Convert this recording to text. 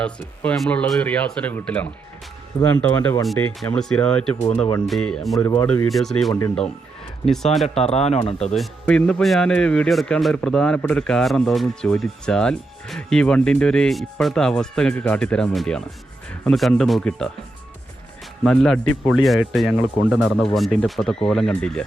ഇപ്പോൾ നമ്മളുള്ളത് റിയാസിന്റെ വീട്ടിലാണ്. ഇതാണ് കേട്ടോ അവന്റെ വണ്ടി. നമ്മൾ സ്ഥിരമായിട്ട് പോകുന്ന വണ്ടി. നമ്മൾ ഒരുപാട് വീഡിയോസിൽ ഈ വണ്ടി ഉണ്ടാവും. നിസാന്റെ ടെറാനോ ആണ് കേട്ടത്. അപ്പോൾ ഇന്നിപ്പോൾ ഞാൻ വീഡിയോ എടുക്കാനുള്ള ഒരു പ്രധാനപ്പെട്ട ഒരു കാരണം എന്താണെന്ന് ചോദിച്ചാൽ ഈ വണ്ടീന്റെ ഒരു ഇപ്പോഴത്തെ അവസ്ഥ നിങ്ങൾക്ക് കാട്ടിത്തരാൻ വേണ്ടിയാണ്. ഒന്ന് കണ്ടു നോക്കിട്ടാ. നല്ല അടിപൊളിയായിട്ട് ഞങ്ങൾ കൊണ്ട് നടന്ന വണ്ടീന്റെ ഇപ്പോഴത്തെ കോലം കണ്ടില്ല.